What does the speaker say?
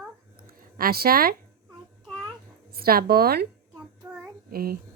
Ashar, Srabon.